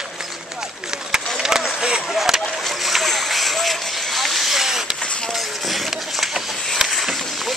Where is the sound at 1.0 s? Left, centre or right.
Centre.